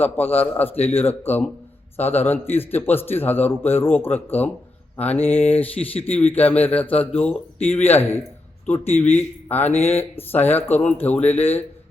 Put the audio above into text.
पगार असलेली रक्कम साधारण 30 ते 35 हजार रुपये रोख रक्कम आणि CCTV कॅमेऱ्याचा जो TV आहे तो TV आणि सह्या करून ठेवलेले.